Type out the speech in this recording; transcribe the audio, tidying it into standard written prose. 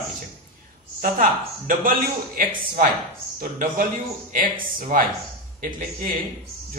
છે. તથા WXY, તો WXY એટલે કે જો.